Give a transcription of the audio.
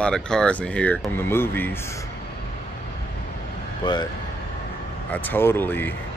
Lot of cars in here from the movies, but I totally